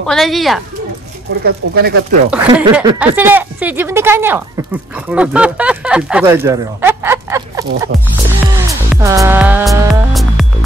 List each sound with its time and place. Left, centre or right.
0.0 s music: centre
1.4 s speech: right
2.3 s speech: centre
9.0 s music: centre